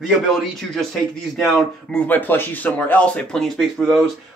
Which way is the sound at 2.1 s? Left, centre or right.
Left.